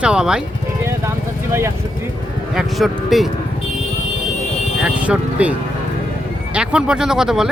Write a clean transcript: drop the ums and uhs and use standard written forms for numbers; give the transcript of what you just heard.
চাওয়া ভাই? দাম চাচ্ছি ভাই 61। 61, 61। এখন পর্যন্ত কত বলে?